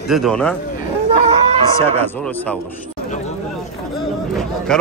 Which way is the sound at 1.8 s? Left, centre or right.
Centre.